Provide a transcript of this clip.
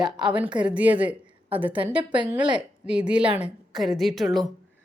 അവൻ കരുതിയത് അത് തന്റെ പെങ്ങളെ രീതിയിലാണ് കരുതിയിട്ടുള്ളൂ.